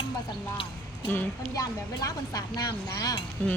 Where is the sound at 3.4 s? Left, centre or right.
Centre.